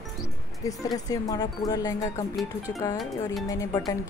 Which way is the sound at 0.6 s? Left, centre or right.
Centre.